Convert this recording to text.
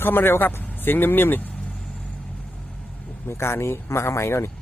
เข้ามาเร็วครับ เสียงนิ่มๆนี่ เมกานี้มาใหม่แล้วนี่